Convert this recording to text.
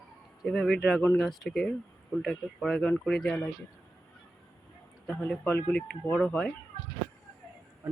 এভাবে ড্রাগন গাছটাকে, ফুলটাকে পরাগায়ন করে দেওয়া লাগে, তাহলে ফলগুলি একটু বড় হয়।